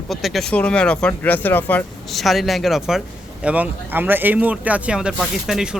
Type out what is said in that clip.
প্রত্যেকটা শোরুমের অফার, ড্রেসের অফার, শাড়ি লেহেঙ্গার অফার। এবং আমরা এই মুহূর্তে আছি আমাদের পাকিস্তানি।